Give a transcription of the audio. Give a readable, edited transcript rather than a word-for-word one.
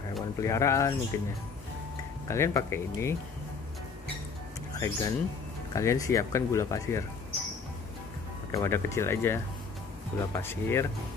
Hewan peliharaan mungkin ya. Kalian pakai ini Regen, kalian siapkan gula pasir. Pakai wadah kecil aja, gula pasir.